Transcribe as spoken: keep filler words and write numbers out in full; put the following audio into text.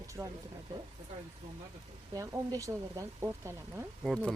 Chiroyli turadi. Bu ham o'n besh dollardan o'rtalama. O'rtalama.